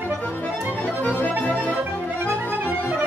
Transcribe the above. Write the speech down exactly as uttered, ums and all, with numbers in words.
(no speech)